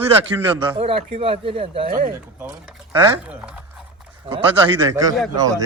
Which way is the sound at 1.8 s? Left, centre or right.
Right.